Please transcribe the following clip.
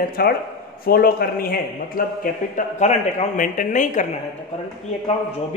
Method follow करनी है, मतलब capital current account maintain नहीं करना है, तो करंट की अकाउंट जो भी।